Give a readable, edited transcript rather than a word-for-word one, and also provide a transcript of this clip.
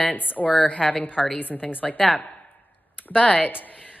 Or having parties and things like that. But